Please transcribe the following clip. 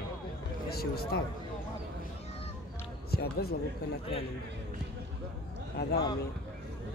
Jesi ustala? Si odvezla Vuka na trening? A da mi.